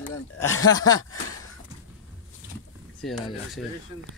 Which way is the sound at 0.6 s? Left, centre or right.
Centre.